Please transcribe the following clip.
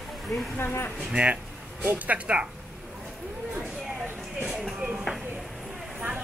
人気だね。ね。お、来た来た。